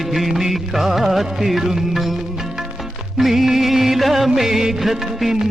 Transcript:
വിരഹിണി കാത്തിരുന്നു. നീലമേഘത്തിൻ.